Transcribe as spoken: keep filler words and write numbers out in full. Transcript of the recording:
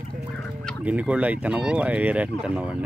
గిన్నె కోళ్ళు అవి తినవు, అవి వేరే తినవండి.